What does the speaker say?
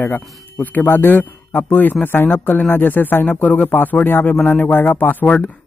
उसके बाद आपको इसमें साइन अप कर लेना। जैसे साइन अप करोगे पासवर्ड यहाँ पे बनाने को आएगा, पासवर्ड।